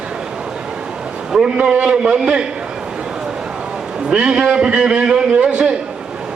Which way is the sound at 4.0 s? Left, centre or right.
Right.